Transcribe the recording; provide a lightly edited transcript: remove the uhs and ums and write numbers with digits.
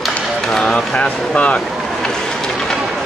Pass the puck.